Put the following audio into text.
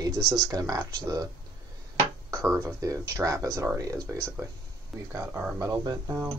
This is going to match the curve of the strap as it already is, basically. We've got our metal bit now.